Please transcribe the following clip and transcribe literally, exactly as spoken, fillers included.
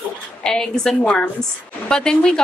Eggs and worms. But then we got